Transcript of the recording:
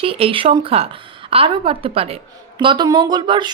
এই সংখ্যা আরও বাড়তে পারে। গত মঙ্গলবার।